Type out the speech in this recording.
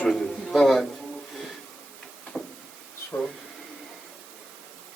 Давай. Що?